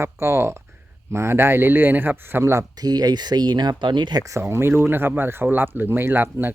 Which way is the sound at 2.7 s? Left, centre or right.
Right.